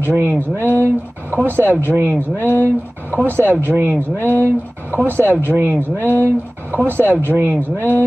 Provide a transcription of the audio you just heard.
Dreams, man. Of course I have dreams, man. Of course I have dreams, man. Of course I have dreams, man. Of course I have dreams, man.